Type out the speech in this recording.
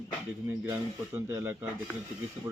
যেখানে গ্রামীণ প্রত্যন্ত এলাকা, যেখানে চিকিৎসা।